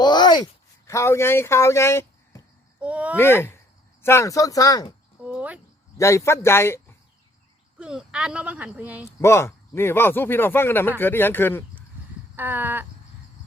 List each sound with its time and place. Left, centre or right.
0.0 s a sound: centre
0.9 s speech: centre
2.8 s speech: centre
3.2 s speech: centre
5.2 s speech: centre
6.0 s speech: centre
7.8 s speech: centre
9.2 s speech: centre
12.4 s a sound: centre